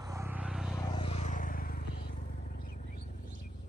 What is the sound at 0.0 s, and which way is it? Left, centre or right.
Vehicle, centre.